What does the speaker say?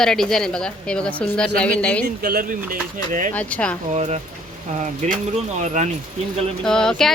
सारा design आहे बघा. हे बघा, सुंदर नवीन नवीन. तीन कलर भी मिलेगा इसमें, रेड और ग्रीन, मरून और रानी, तीन कलर मिलेगा. क्या?